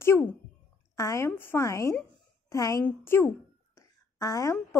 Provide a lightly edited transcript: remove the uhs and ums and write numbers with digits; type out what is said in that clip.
you. I am fine, thank you. I am.